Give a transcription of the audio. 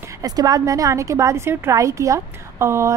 इसके बाद मैंने आने के बाद इसे ट्राई किया और।